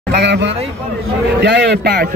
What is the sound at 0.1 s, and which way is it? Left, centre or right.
A man's voice, right.